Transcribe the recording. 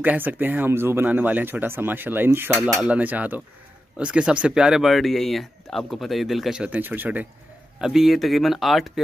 कह सकते हैं हम ज़ू बनाने वाले हैं छोटा सा, माशाल्लाह इंशाअल्लाह, अल्लाह ने चाहा तो। उसके सबसे प्यारे बर्ड यही हैं, आपको पता है ये दिलकश होते हैं छोटे छोटे। अभी ये तकरीबन 8।